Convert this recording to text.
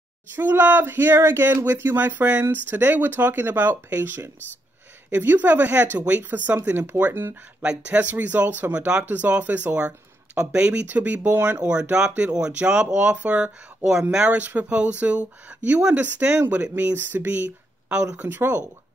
Trewlove here again with you, my friends. Today we're talking about patience. If you've ever had to wait for something important, like test results from a doctor's office or a baby to be born or adopted or a job offer or a marriage proposal, you understand what it means to be out of control.